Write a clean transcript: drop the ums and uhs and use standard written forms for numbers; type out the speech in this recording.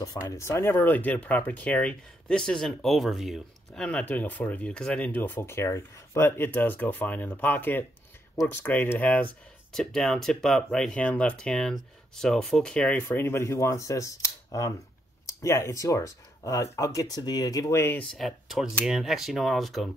Find it. So I never really did a proper carry. This is an overview. I'm not doing a full review because I didn't do a full carry, but it does go fine in the pocket. Works great. It has tip down, tip up, right hand, left hand. So full carry for anybody who wants this. Yeah, it's yours. I'll get to the giveaways at towards the end. Actually, you know what? I'll just go and